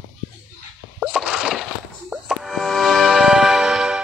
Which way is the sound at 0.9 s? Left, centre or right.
Centre.